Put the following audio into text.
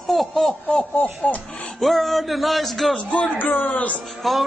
Where are the nice girls, good girls?